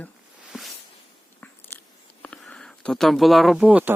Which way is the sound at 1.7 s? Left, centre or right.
Left.